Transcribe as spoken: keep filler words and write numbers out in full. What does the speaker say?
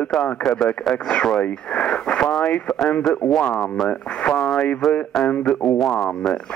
Delta Quebec X-ray five and one, five and one.